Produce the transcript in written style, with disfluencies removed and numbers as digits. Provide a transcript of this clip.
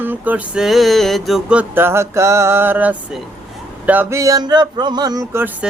করছে যোগ্যতা কার আছে, ঢাবিয়ানরা প্রমাণ করছে।